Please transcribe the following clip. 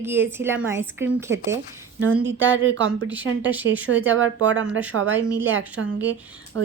গিয়েছিলাম আইসক্রিম খেতে। নন্দিতার কম্পিটিশানটা শেষ হয়ে যাওয়ার পর আমরা সবাই মিলে একসঙ্গে।